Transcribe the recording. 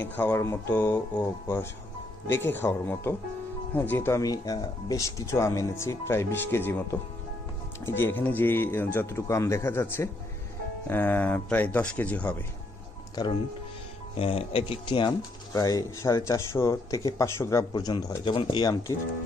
খাওয়ার মতো ও রেখে খাওয়ার মতো। হ্যাঁ, যেহেতু আমি বেশ কিছু আম এনেছি, প্রায় 20 কেজি মতো। এই যে এখানে যে যতটুকু আম দেখা যাচ্ছে প্রায় 10 কেজি হবে, কারণ এক একটি আম প্রায় 450 থেকে 500 গ্রাম পর্যন্ত হয়। যেমন এই আমটির।